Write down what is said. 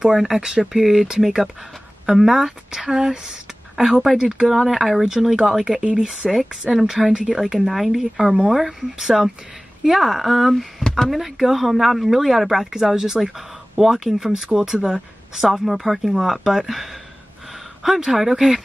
For an extra period to make up a math test. I hope I did good on it. I originally got like a 86 and I'm trying to get like a 90 or more. So yeah, I'm gonna go home now. I'm really out of breath because I was just like walking from school to the sophomore parking lot, but I'm tired. Okay.